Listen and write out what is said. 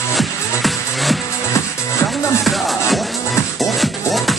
강남스타일.